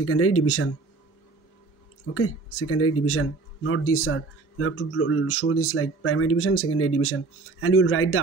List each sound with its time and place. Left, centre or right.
0.0 s speech: left
2.1 s a man's voice: left